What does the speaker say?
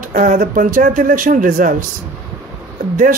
The Panchayat election results, there